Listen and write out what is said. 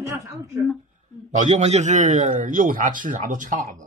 啥都吃。老舅们就是要啥吃啥都差着。